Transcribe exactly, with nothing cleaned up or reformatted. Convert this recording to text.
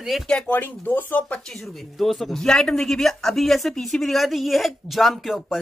Rate के according दो सौ पच्चीस रुपए। दो सौ। ये आइटम देखिए भैया, अभी जैसे पीछे भी दिखाए थे, ये है जाम के ऊपर।